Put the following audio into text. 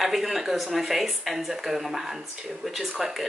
Everything that goes on my face ends up going on my hands too, which is quite good.